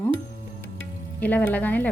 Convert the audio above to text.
ఇలా వెళ్ళగానే.